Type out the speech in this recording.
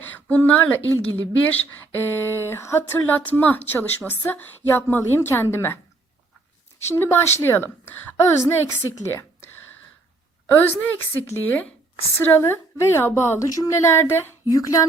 Bunlarla ilgili bir hatırlatma çalışması yapmalıyım kendime. Şimdi başlayalım. Özne eksikliği. Özne eksikliği sıralı veya bağlı cümlelerde yüklem.